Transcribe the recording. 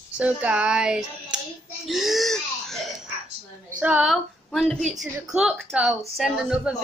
So guys, so when the pizzas are cooked, I'll send another.